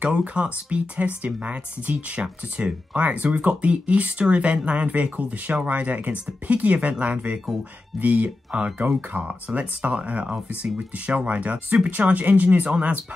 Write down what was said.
Go-Kart speed test in Mad City Chapter 2. Alright, so we've got the Easter event land vehicle, the Shellrider, against the Piggy event land vehicle, the Go-Kart. So let's start obviously with the Shellrider. Supercharged engine is on as